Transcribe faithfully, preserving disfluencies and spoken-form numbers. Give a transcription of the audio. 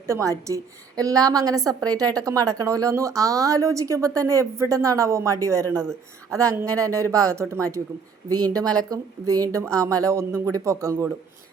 മാറ്റി എല്ലാം അങ്ങനെ സെപ്പറേറ്റ് ആയിട്ടൊക്കെ മടക്കണമല്ലോ എന്ന് ആലോചിക്കുമ്പോൾ തന്നെ എവിടെ നിന്നാണാവോ മടി വരണത്. അതങ്ങനെ തന്നെ ഒരു ഭാഗത്തോട്ട് മാറ്റി വെക്കും. വീണ്ടും അലക്കും, വീണ്ടും ആ മല ഒന്നും കൂടി പൊക്കം കൂടും.